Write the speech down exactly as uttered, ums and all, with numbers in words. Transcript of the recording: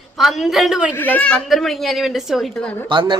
പന്ത്രണ്ട് മണിക്ക് ഗൈസ്, പന്ത്രണ്ട് മണിക്ക് ഞാൻ ഇവന്റെ സ്റ്റോറി ഇട്ടതാണ്. പന്ത്രണ്ട്.